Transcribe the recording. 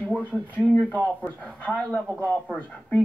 He works with junior golfers, high-level golfers.